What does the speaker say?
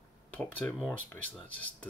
popped out more. So basically that just